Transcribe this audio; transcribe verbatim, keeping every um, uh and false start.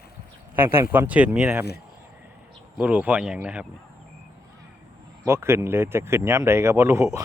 ทั้งทั้งความชื้นมีนะครับนี่ บ่รู้เพราะหยังนะครับนี่ บ่ขึ้นหรือจะขึ้นยามใดก็บ่รู้